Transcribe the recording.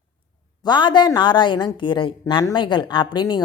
வாத நாராயணன் கீரை நன்மைகள் அப்படின்னு நீங்கள்.